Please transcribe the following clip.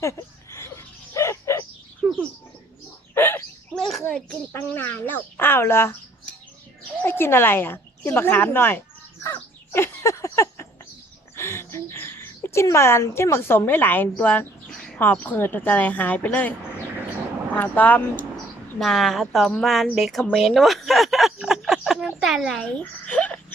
ไม่เคยกินตั้งนานแล้ว อ้าวเหรอไม่กินอะไรอ่ะ กินมะขามหน่อย กินมากินหมักสมได้หลายตัว หอบหืดอะไรหายไปเลย อะตอม นาอะตอมมันเด็กเขมรวะ น้ำตาไหล